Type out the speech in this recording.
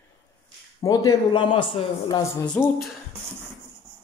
Modelul la masă l-ați văzut.